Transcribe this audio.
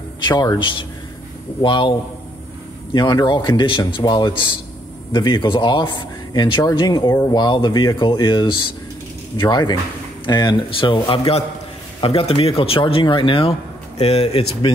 charged while, you know, under all conditions, while the vehicle's off and charging or while the vehicle is driving. And so I've got the vehicle charging right now. It's been